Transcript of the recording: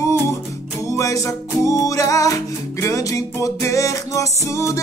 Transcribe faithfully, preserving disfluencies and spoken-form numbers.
Tu és a cura, grande em poder, nosso Deus.